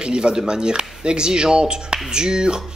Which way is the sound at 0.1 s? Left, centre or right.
Right.